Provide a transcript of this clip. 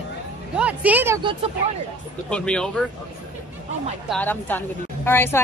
Good. See, they're good supporters. To put me over? Oh my God, I'm done with you. All right, so I